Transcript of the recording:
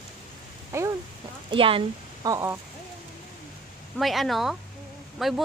Ayun. Ayan. Oo. May ano? May.